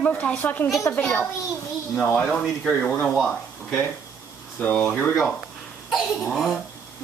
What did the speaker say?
Move, Ty, so I can get the video. No, I don't need to carry you. We're going to walk, okay? So here we go. 1.